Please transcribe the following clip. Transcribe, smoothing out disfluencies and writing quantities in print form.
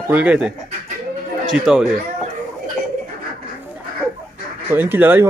खुल गए थे चीता और ये, तो इनकी लड़ाई।